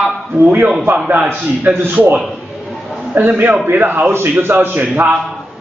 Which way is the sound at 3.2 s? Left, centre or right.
Right.